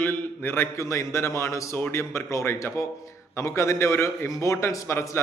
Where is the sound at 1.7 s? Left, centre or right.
Left.